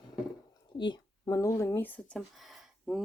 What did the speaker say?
І минулим місяцем.